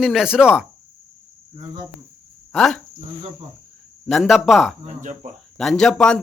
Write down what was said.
ನಿಮ್ಮ ಹೆಸರು? ನಂಜಪ್ಪ. ಹಾಂ? ನಂಜಪ್ಪ. ನಂದಪ್ಪ. ನಂಜಪ್ಪ. ನಂಜಪ್ಪ.